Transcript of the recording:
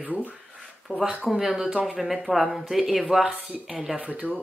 Vous, pour voir combien de temps je vais mettre pour la monter et voir si la photo.